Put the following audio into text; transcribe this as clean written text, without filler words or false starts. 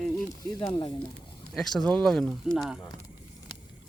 ইদান লাগে না। এক্সট্রা জল লাগে না? না।